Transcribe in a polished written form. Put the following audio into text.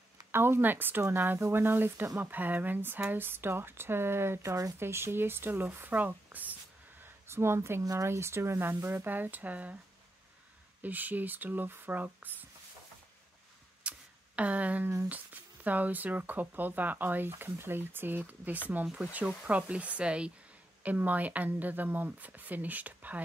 Old next door neighbour, when I lived at my parents' house, Dorothy, she used to love frogs. It's one thing that I used to remember about her, is she used to love frogs. And those are a couple that I completed this month, which you'll probably see in my end of the month finished page.